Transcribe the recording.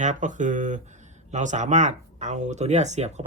นะครับก็คือ เราสามารถเอาตัวเนี้ยเสียบเข้าไป